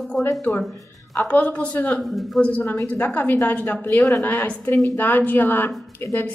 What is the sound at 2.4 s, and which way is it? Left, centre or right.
A woman's voice, left.